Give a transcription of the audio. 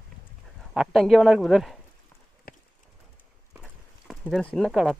அட்டை இங்கே வேணா இருக்கு பிரதர். இது என்ன சின்ன காடா?